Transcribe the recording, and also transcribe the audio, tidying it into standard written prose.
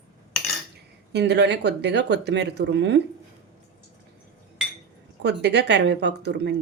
ఇందులోనే కొద్దిగా కొత్తిమీర తురుము, కొద్దిగా కరివేపాకు తురుము.